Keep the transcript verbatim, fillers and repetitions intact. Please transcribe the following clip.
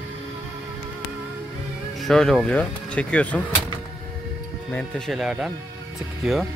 Şöyle oluyor. Çekiyorsun. Menteşelerden tık diyor.